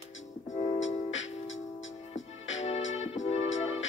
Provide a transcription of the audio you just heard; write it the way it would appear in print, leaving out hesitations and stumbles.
(no speech)